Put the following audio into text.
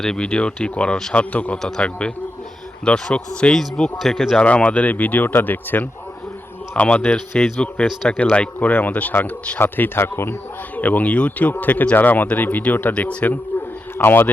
এই ভিডিওটি করার সার্থকতা থাকবে। দর্শক, ফেসবুক থেকে যারা আমাদের এই ভিডিওটা দেখছেন, আমাদের ফেসবুক পেজটাকে লাইক করে আমাদের সাথেই থাকুন এবং ইউটিউব থেকে যারা আমাদের এই ভিডিওটা দেখছেন, আমাদের।